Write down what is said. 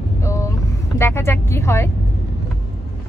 তো দেখা যাক কি হয়।